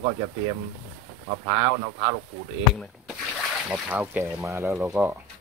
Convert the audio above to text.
ก็จะเตรียม มะพร้าวเราขูดเองนะ มะพร้าวแก่มาแล้วเราก็